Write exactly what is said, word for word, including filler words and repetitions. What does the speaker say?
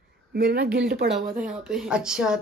मेरे ना गिल्ट पड़ा हुआ था यहाँ पे। अच्छा।